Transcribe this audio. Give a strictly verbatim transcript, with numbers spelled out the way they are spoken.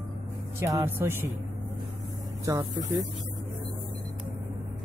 चार सौ छे। चार सौ छे।